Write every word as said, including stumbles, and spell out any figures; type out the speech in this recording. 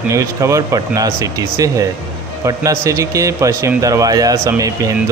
News खबर Patna city से है। पटना सिटी के पश्चिम दरवाजा समीप हिंदू।